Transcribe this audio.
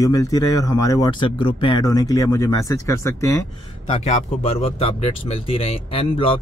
मिलती रहे। और हमारे व्हाट्सएप ग्रुप में ऐड होने के लिए आप मुझे मैसेज कर सकते हैं ताकि आपको बर वक्त अपडेट्स मिलती रहें। N block.